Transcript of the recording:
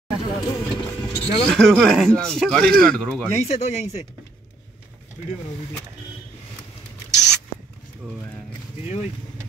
गाड़ी स्टार्ट करो, गाड़ी। यहीं से दो, यहीं से। वीडियो बनाओ, वीडियो।